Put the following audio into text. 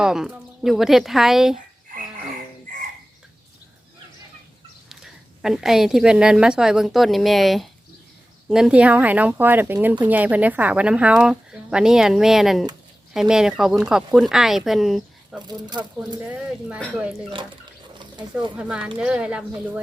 อมอยู่ประเทศไทย อันไอที่เป็นนั้นมาซอยเบื้องต้นนี่แม่ เงินที่เฮาให้น้องพลอยน่ะเป็นเงินผู้ใหญ่เพิ่นได้ฝากไว้นำเฮาวันนี้อันแม่นั่นให้แม่เนี่ยขอบุญขอบคุณอ้ายเพิ่น ขอบคุณขอบคุณเด้อที่มาช่วยเหลือ ให้โชคให้มานเด้อให้ร่ำให้รวย